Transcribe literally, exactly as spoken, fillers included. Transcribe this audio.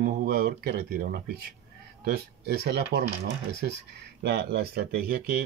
Jugador que retira una ficha. Entonces, esa es la forma, ¿no? Esa es la, la estrategia que